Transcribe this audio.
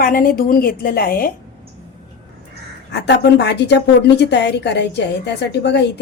पाण्याने धुवून घेतलेलं आहे. आता आपण भाजीच्या फोडणीची तयारी करायची आहे. त्यासाठी बघा इथे.